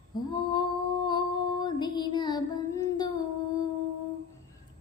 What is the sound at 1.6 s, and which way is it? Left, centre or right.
Music, centre.